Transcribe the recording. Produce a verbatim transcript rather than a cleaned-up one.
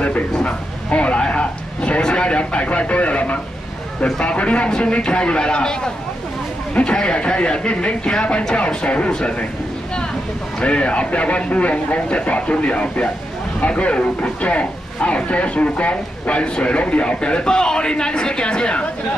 咧卖啥？好来哈，首先两百块都有了吗？两百块你放心，你徛入来啦，你徛起来徛起来，你毋免惊，阮遮有守护神呢。哎，后壁阮武王公遮大尊伫后壁，啊，阁有佛祖，啊有祖师公、元帅拢伫后壁咧保护恁，咱是惊啥？